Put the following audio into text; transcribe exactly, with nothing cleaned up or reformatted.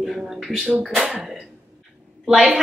You're so good. Life.